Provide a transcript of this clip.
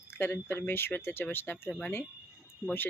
कारण परमेश्वर त्याच्या वचनाप्रमाणे मोशे.